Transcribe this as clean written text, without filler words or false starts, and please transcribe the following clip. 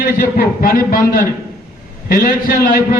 చెప్పు పని బంద్ అని. ఎలక్షన్లు అయిపోయి.